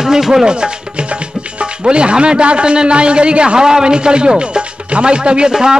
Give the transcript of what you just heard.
आदमी खोलो। बोली, हमें डॉक्टर ने नाई करी कि हवा में निकल गयो, हमारी तबीयत खराब।